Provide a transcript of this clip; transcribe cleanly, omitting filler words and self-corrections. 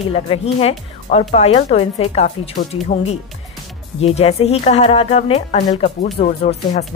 लग रही हैं और पायल तो इनसे काफी छोटी होंगी। ये जैसे ही कहा राघव ने, अनिल कपूर जोर जोर से हंसने।